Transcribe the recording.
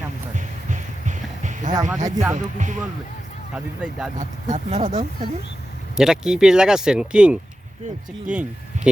আমাদের দাদু কিছু বলবে? সাদিক ভাই দাদু। আপনারা দাও। এটা কি পেজ লাগাচ্ছেন? কিং। কিং।